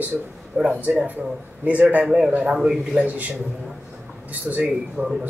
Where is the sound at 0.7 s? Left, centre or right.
Right.